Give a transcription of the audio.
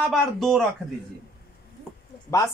बार 2 रख दीजिए। बात।